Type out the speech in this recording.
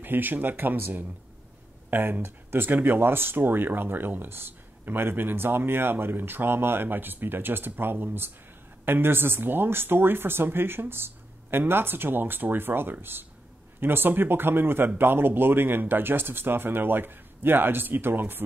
Patient that comes in, and there's going to be a lot of story around their illness. It might have been insomnia, it might have been trauma, it might just be digestive problems. And there's this long story for some patients and not such a long story for others. You know, some people come in with abdominal bloating and digestive stuff, and they're like, yeah, I just eat the wrong food.